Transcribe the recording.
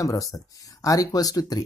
Number వస్తుంది. R equals to 3.